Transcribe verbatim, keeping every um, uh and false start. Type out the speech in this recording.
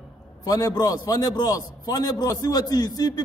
Funny Bros, Funny Bros, Funny Bros, see wetin you see.